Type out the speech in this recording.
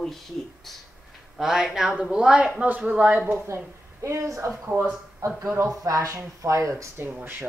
Heat. Alright, now the most reliable thing is, of course, a good old-fashioned fire extinguisher.